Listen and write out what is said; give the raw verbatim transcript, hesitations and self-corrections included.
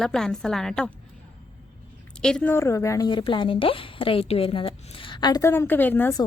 പ്ലാന്റ്സുകളാണ് കേട്ടോ. ഇരുന്നൂറ് രൂപയാണ് ഈ ഒരു പ്ലാന്റിന്റെ റേറ്റ് വരുന്നത്. അടുത്ത നമുക്ക് വരുന്നത്.